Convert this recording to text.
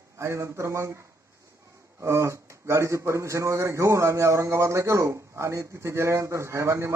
आणि नंतर मग गाडीची परमिशन वगैरे घेऊन आम्ही औरंगाबादला गेलो आणि तिथे गेल्यानंतर साहेबांनी.